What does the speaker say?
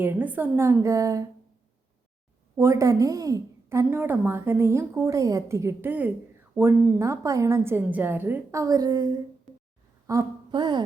சொன்னாங்க. உடனே தன்னோட மகனையும் கூட ஏற்றிக்கிட்டு ஒன்றா பயணம் செஞ்சார் அவர். அப்போ.